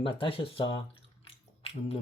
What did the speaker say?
맛 다셨어.